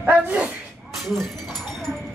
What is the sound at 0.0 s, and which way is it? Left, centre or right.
Bow-wow, centre.